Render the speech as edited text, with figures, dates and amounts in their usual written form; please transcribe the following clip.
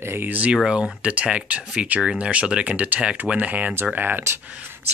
a zero detect feature in there so that it can detect when the hands are at